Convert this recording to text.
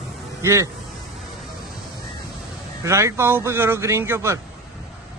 ये राइट पाँव ऊपर करो ग्रीन के ऊपर।